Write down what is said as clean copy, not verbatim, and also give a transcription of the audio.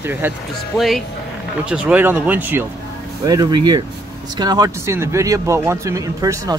Their heads-up display, which is right on the windshield, right over here. It's kind of hard to see in the video, but once we meet in person, I'll